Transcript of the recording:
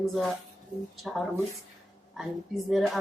Çağrımız, yani bizleri.